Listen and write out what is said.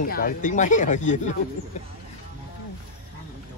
Trời, tiếng mấy rồi gì luôn.